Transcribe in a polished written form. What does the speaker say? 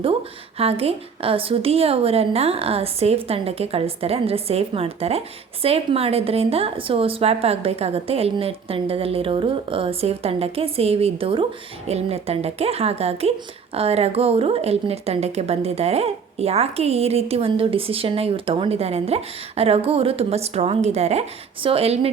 ಹಾಗೆ ಸುದಿ ಅವರನ್ನು ಸೇಫ್ ತಂಡಕ್ಕೆ ಕಳಿಸ್ತಾರೆ, ಅಂದರೆ ಸೇಫ್ ಮಾಡ್ತಾರೆ. ಸೇಫ್ ಮಾಡೋದ್ರಿಂದ ಸೊ ಸ್ವ್ಯಾಪ್ ಆಗಬೇಕಾಗುತ್ತೆ. ಎಲಿಮಿನೇಟ್ ತಂಡದಲ್ಲಿರೋರು ಸೇಫ್ ತಂಡಕ್ಕೆ, ಸೇವ್ ಇದ್ದವರು ಎಲಿಮಿನೇಟ್ ತಂಡಕ್ಕೆ. ಹಾಗಾಗಿ ರಘು ಅವರು ಎಲಿಮಿನೇಟ್ ತಂಡಕ್ಕೆ ಬಂದಿದ್ದಾರೆ. ಯಾಕೆ ಈ ರೀತಿ ಒಂದು ಡಿಸಿಷನ್ನ ಇವ್ರು ತೊಗೊಂಡಿದ್ದಾರೆ ಅಂದರೆ, ರಘು ಅವರು ತುಂಬ ಸ್ಟ್ರಾಂಗ್ ಇದ್ದಾರೆ. So eliminate.